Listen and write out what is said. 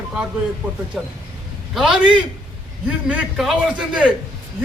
Cargo airport వచ్చాను. కానీ ఇది మీకు కావాల్సింది.